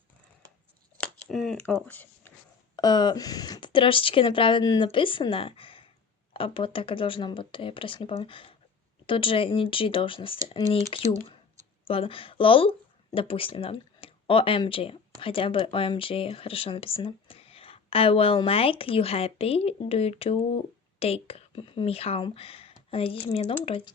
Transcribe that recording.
Ось. Тут трошечки неправильно написано. Або так и должно быть, я просто не помню. Тут же не G должно стоять, не Q. Ладно. LOL, допустим, да. OMG. Хотя бы OMG хорошо написано. I will make you happy. Do you to take me home? А найдите мне дом вроде.